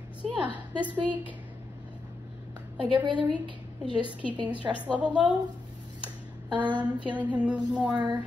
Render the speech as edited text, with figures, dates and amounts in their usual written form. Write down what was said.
So yeah, this week, like every other week, is just keeping stress level low, feeling him move more.